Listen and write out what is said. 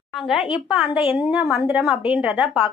வாங்க இப்போ அந்த என்ன மந்திரம் அப்படின்றத பார்க்க.